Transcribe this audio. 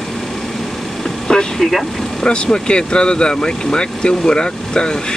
Prossiga. Próximo aqui à entrada da Mike Mike tem um buraco que tá